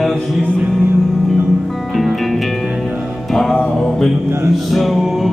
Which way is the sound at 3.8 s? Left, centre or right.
Centre.